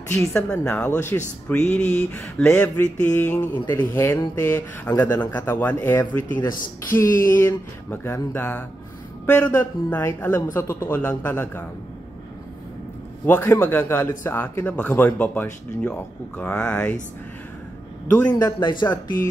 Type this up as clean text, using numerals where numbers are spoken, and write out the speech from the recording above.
Ahtisa Manalo, she's pretty, everything, intelihente, ang ganda ng katawan, everything, the skin, maganda. Pero that night, alam mo, sa totoo lang talaga, huwag kayo magagalit sa akin na baka may babash din niyo ako, guys. During that night, si Ati.